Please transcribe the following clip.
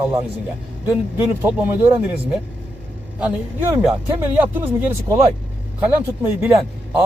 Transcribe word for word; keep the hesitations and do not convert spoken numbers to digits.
Allah'ın izniyle. Dön, dönüp toplamayı da öğrendiniz mi? Yani diyorum ya, temeli yaptınız mı gerisi kolay. Kalem tutmayı bilen,